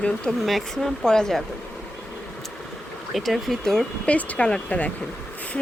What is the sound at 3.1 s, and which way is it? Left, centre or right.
Speech, centre.